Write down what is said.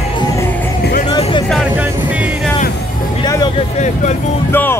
Bueno, esto es Argentina. Mirá lo que es esto, el mundo.